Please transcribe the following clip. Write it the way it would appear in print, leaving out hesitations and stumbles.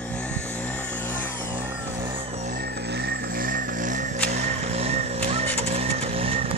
(no speech)